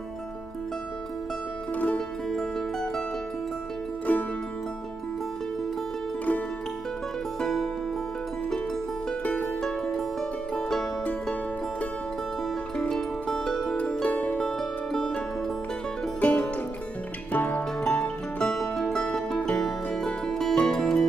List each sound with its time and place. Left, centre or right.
2.0 s music: centre
4.1 s music: centre
7.3 s music: centre
9.6 s music: centre
12.7 s music: centre
16.2 s music: centre